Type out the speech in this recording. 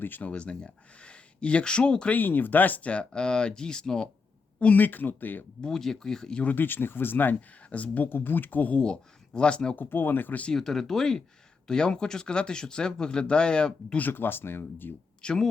Юридичного визнання. І якщо Україні вдасться дійсно уникнути будь-яких юридичних визнань з боку будь-кого, власне, окупованих Росією територій, то я вам хочу сказати, що це виглядає дуже класним deal. Чому?